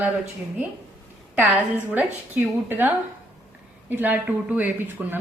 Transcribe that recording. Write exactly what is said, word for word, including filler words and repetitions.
Colour వచ్చింది. Tassels కూడా క్యూట్గా ఇట్లా టూ టూ వేయించుకున్నాం.